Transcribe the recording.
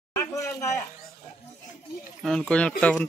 ᱩᱱᱠᱩ ᱧᱮᱞ ᱠᱚ ᱛᱟᱵᱚᱱ᱾